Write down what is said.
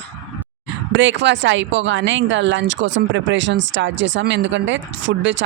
Breakfast అయిపోగానే ఇంకా lunch కోసం ప్రిపరేషన్ స్టార్ట్ చేసాం. ఎందుకంటే ఫుడ్.